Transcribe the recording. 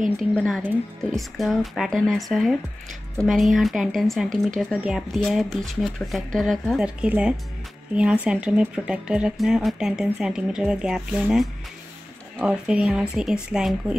Painting बना रहे हैं तो इसका पैटर्न ऐसा है। तो मैंने यहाँ 10-10 सेंटीमीटर का गैप दिया है, बीच में प्रोटेक्टर रखा, सर्किल है, तो यहाँ सेंटर में प्रोटेक्टर रखना है और 10-10 सेंटीमीटर का गैप लेना है और फिर यहाँ से इस लाइन को।